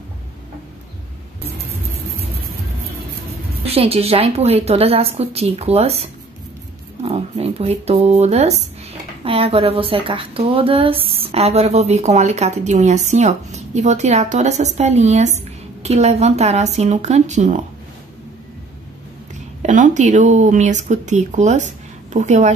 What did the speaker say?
Gente, já empurrei todas as cutículas. Ó, já empurrei todas. Aí agora eu vou secar todas. Aí agora eu vou vir com um alicate de unha assim, ó. E vou tirar todas essas pelinhas que levantaram assim no cantinho, ó. Eu não tiro minhas cutículas, porque eu acho